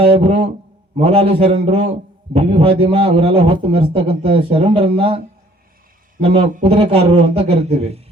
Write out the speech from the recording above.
ಸಾಹೇಬರು, ಮೌಲಾಲಿ ಶರಣರು, ಬಿಬಿ ಫಾತಿಮಾ ಅವರೆಲ್ಲ ಹೊತ್ತು ಮೆರೆಸ್ತಕ್ಕಂಥ ಶರಣರನ್ನ ನಮ್ಮ ಕುದುರೆಕಾರರು ಅಂತ ಕರಿತೀವಿ.